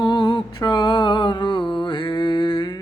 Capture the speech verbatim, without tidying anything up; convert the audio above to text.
ছাড়ো হে।